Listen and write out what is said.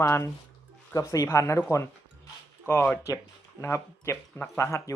มาณเกือบ4,000นะทุกคน ก็เจ็บนะครับ เจ็บหนักสาหัสอยู่